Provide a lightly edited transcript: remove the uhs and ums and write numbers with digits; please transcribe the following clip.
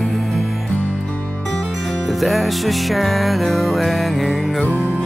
There's a shadow hanging over.